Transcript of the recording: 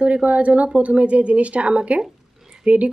তৈরি করার জন্য প্রথমে যে জিনিসটা আমাকে রেডি।